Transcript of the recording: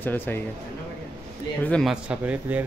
चलो सही है। फिर से मस्त छप रहे प्लेयर।